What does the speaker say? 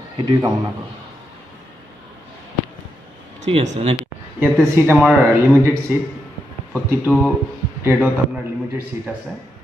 সেইটোৱে কামনা কৰোঁ। ঠিক আছে নেকি? ইয়াতে চিট আমাৰ লিমিটেড চিট, প্ৰতিটো ট্ৰেডত আপোনাৰ লিমিটেড চিট আছে।